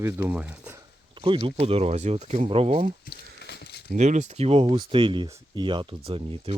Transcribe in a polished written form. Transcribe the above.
Думаєте? Тако йду по дорозі, отаким ровом. Дивлюсь, такий густий ліс. І я тут замітив.